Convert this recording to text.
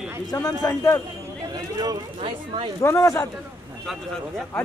Isha ma'am centre. Nice smile. दोनों का साथ।